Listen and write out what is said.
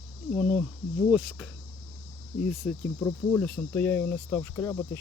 Воно воск із цим прополісом, то я його не став шкрябати.